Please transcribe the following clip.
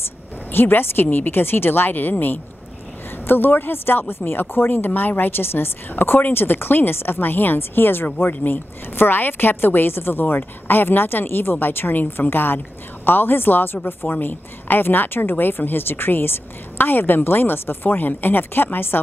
He rescued me because he delighted in me. The Lord has dealt with me according to my righteousness, according to the cleanness of my hands, he has rewarded me. For I have kept the ways of the Lord. I have not done evil by turning from God. All his laws were before me. I have not turned away from his decrees. I have been blameless before him and have kept myself